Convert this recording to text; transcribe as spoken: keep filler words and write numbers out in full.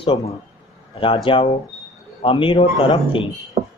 માં રાજાઓ, અમીરો તરફથી.